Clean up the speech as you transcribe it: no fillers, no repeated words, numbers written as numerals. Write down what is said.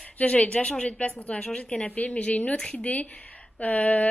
Là, j'avais déjà changé de place quand on a changé de canapé, mais j'ai une autre idée.